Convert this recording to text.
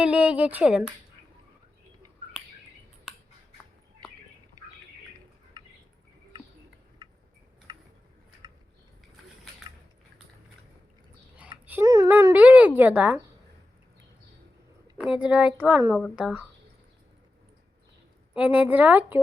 Geçelim. Şimdi ben bir videoda Netherite var mı burada? Netherite yok.